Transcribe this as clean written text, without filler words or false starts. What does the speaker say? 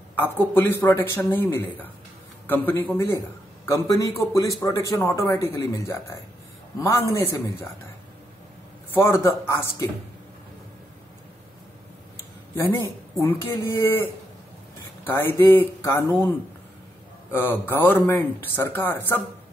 आपको police protection नहीं मिलेगा, कंपनी को मिलेगा। कंपनी को police protection automatically मिल जाता है, मांगने से मिल जाता है, for the asking. यानी उनके लिए कायदे, कानून, गवर्नमेंट, सरकार सब।